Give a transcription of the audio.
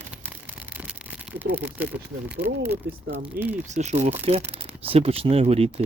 Потроху все почне випаровуватись там, і все, що вогке, все почне горіти.